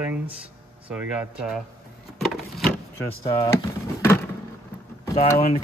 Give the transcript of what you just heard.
Things. So we got just dial in the